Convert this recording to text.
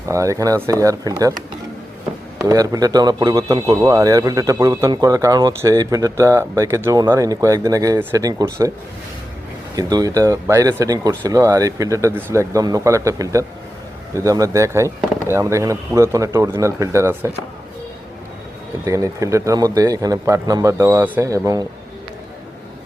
আর এখানে আছে air filter. তো এয়ার ফিল্টারটা আমরা পরিবর্তন করব। আর এয়ার ফিল্টারটা পরিবর্তন করার কারণ হচ্ছে এই ফিল্টারটা বাইকের যে ওনার, ইনি কয়েকদিন আগে সেটিং করছে, কিন্তু এটা বাইরে সেটিং করছিল। আর এই ফিল্টারটা দিছিল একদম লোকাল একটা ফিল্টার। যদি আমরা দেখাই, আমাদের এখানে পুরাতন একটা অরিজিনাল ফিল্টার আছে। এখানে এই ফিল্টারটার মধ্যে এখানে পার্ট নাম্বার দেওয়া আছে এবং।